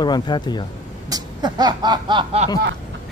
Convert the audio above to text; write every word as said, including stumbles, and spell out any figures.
Around Pattaya.